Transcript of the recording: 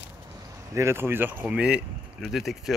Les rétroviseurs chromés, le détecteur.